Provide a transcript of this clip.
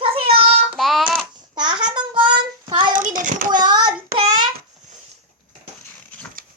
하세요. 네. 다 하던 건 다 여기 냅두고요. 밑에.